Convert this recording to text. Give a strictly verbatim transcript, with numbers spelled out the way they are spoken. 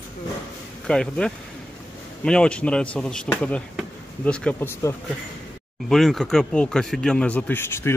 Кайф, да? Мне очень нравится вот эта штука, да. Доска-подставка. Блин, какая полка офигенная за тысячу четыреста.